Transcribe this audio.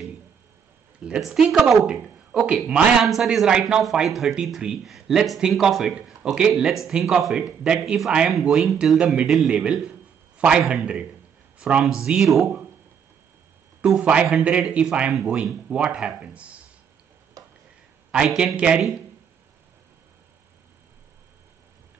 Let's think about it. Okay, my answer is right now 533. Let's think of it. Okay, let's think of it that if I am going till the middle level, 500, from 0 to 500, if I am going, what happens? I can carry.